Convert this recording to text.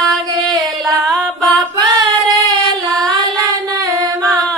लागेला बाप रे लालनवा।